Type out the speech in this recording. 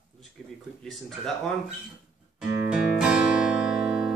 I'll just give you a quick listen to that one.